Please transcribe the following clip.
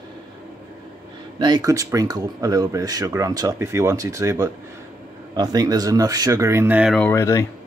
Now you could sprinkle a little bit of sugar on top if you wanted to, but I think there's enough sugar in there already.